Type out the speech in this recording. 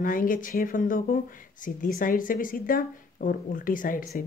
बनाएंगे 6 फंदों को, सीधी साइड से भी सीधा और उल्टी साइड से।